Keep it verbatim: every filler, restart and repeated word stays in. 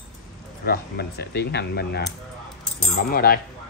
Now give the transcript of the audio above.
Rồi mình sẽ tiến hành mình mình bấm vào đây.